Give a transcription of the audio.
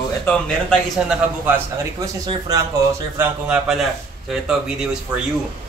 Ito, meron tayong isang nakabukas. Ang request ni Sir Franco, Sir Franco nga pala. So ito, video is for you.